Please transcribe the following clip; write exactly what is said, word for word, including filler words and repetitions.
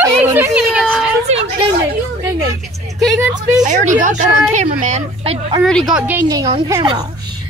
Gang gang. Caitlin's face. I already got that on camera, man. I already got gang gang on camera.